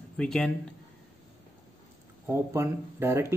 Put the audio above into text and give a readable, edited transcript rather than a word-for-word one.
We can open directly.